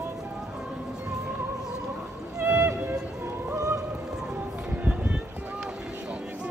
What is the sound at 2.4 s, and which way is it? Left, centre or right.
Music, right.